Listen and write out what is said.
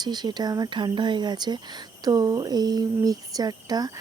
সেটা আমার ঠান্ডা হয়ে গেছে। তো এই মিক্সচারটা।